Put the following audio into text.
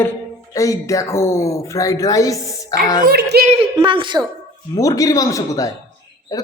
এই দেখো fried rice আর মুরগির মাংস। মুরগির মাংস কোথায়? এটা।